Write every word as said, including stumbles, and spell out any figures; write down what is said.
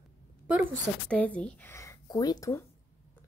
Първо са тези, които